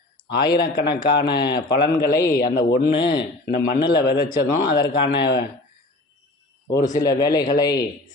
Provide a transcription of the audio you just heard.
ஆயிரக்கணக்கான பலன்களை அந்த ஒன்று இந்த மண்ணில் விதைச்சதும் அதற்கான ஒரு சில வேலைகளை.